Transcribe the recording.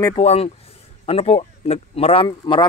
Po ang ano po, marami.